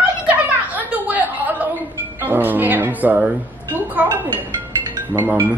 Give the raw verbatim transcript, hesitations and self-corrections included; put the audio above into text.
You got my underwear all on, on camera. Um, I'm sorry. Who called me? My mama.